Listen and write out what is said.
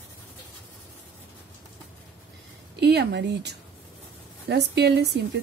Y amarillo. Las pieles siempre